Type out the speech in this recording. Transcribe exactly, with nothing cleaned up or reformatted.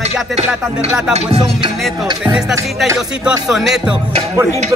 Ya te tratan de rata, pues son mis netos. En esta cita yo cito a Soneto, porque